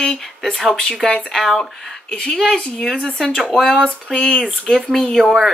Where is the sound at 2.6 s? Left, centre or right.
Left.